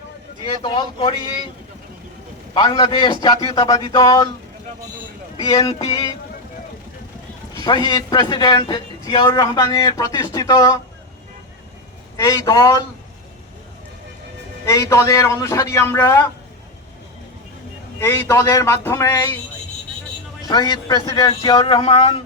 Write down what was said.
যে দল করি, বাংলাদেশ জাতীয়তাবাদী দল বিএনপি, শহীদ প্রেসিডেন্ট জিয়াউর রহমানের প্রতিষ্ঠিত এই দল, এই দলের অনুসারী আমরা। এই দলের মাধ্যমেই শহীদ প্রেসিডেন্ট জিয়াউর রহমান।